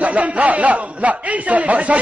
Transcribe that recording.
لا لا لا لا. انت اللي.